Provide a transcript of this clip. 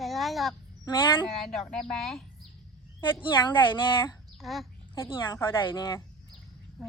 หลายๆดอก แม่น หลายๆดอกได้ไหม เฮ็ดอีหยังได้แน่ อ่ะ เฮ็ดอีหยังเขาได้แน่ ไม